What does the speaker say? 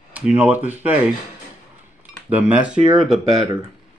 You know what to say. The messier, the better.